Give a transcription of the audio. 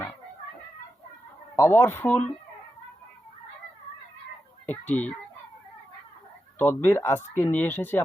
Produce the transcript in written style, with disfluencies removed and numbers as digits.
Powerful একটি তদবির আজকে নিয়ে এসেছি।